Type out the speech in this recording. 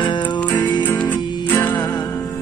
We are.